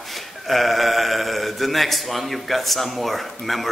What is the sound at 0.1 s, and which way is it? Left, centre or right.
A man's voice, centre.